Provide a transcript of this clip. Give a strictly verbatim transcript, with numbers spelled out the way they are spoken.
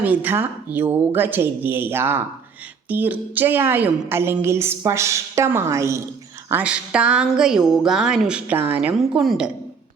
യോഗചര്യയാ, തീർച്ചയായും അല്ലെങ്കിൽ സ്പഷ്ടമായി അഷ്ടാംഗ യോഗാനുഷ്ഠാനം കൊണ്ട്.